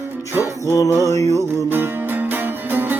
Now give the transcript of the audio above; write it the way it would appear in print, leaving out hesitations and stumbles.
Çok kolay olur.